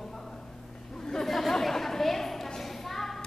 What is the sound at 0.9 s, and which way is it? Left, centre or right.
Chatter, left.